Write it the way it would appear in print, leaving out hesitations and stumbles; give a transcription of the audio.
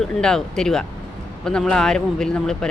ഉണ്ടാവും തരിക. അപ്പം നമ്മൾ ആരുടെ മുമ്പിൽ നമ്മൾ.